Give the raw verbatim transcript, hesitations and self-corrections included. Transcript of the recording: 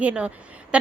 घेणं. तर.